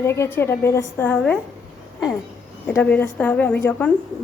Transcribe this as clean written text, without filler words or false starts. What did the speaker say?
রেখেছি, এটা বেরেস্তা হবে। হ্যাঁ, এটা বেরেস্তা হবে। আমি যখন